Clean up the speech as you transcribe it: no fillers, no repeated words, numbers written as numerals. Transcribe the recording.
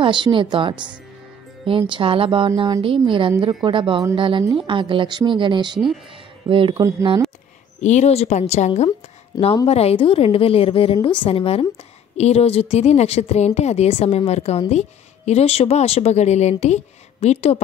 Ashwini thoughts. మేము చాలా బాగున్నామండి. మీరందరూ కూడా బాగుండాలని ఆ లక్ష్మీ గణేష్ని వేడుకుంటున్నాను. ఈరోజు పంచాంగం నవంబర్ 5, 2022 శనివారం. ఈరోజు తిథి నక్షత్రం ఏంటి, అది ఏ సమయం వరకు ఉంది, ఈరోజు శుభ అశుభ గడియలేంటి, వీటితో